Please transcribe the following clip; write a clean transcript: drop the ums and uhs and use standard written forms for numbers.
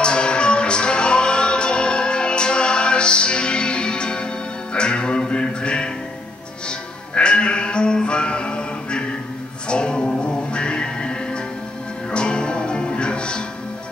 Trouble I see, there will be peace in the valley for me. Oh yes.